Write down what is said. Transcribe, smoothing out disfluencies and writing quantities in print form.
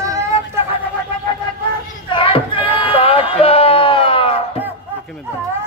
টাকা।